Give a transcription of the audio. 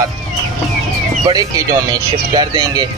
बड़े केजों में शिफ्ट कर देंगे।